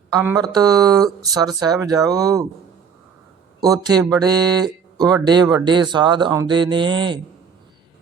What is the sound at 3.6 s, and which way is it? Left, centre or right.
Speech, centre.